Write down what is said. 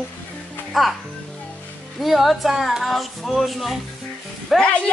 Ah, ne ɔtamfo no. Ɛyɛ.